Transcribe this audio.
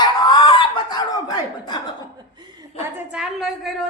બતાડો ભાઈ, બતાડો. આજે ચાંદલોય કર્યો.